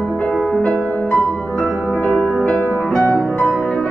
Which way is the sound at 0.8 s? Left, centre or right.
Left.